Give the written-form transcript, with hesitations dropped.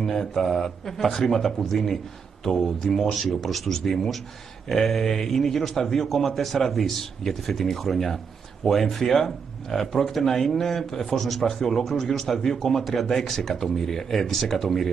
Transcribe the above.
Είναι τα χρήματα που δίνει το δημόσιο προς τους δήμους, είναι γύρω στα 2,4 δις για τη φετινή χρονιά. Ο ΕΝΦΙΑ πρόκειται να είναι, εφόσον εισπραχθεί ολόκληρος, γύρω στα 2,36 δισεκατομμύρια.